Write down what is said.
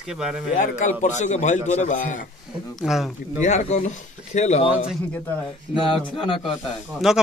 के बारे में यार कल परसों के भइल तोरे बा। हाँ। बिहार कोनो खेल ह। पवन सिंह के त ना अक्षरा ना कहता है। नो।